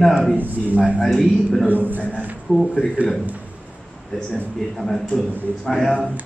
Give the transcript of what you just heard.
Binti Mat Ali, Penolong Kanan Kokurikulum SMK Taman Tun Dr. Ismail.